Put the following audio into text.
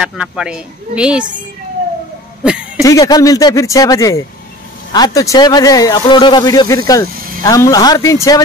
काटना पड़े प्लीज। ठीक है, कल मिलते हैं फिर 6 बजे। आज तो 6 बजे अपलोड होगा वीडियो, फिर कल हम हर दिन 6 बजे।